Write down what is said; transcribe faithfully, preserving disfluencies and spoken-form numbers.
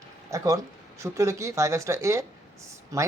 এখন সূত্র হলো কি? Five extra A.